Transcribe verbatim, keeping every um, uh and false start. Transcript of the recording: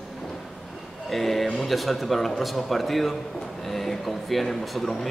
Eh, mucha suerte para los próximos partidos, eh, confíen en vosotros mismos.